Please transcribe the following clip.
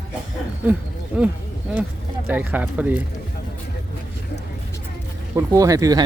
อื้ออื้ออื้อใจขาดพอดี คุณครูให้ถือให้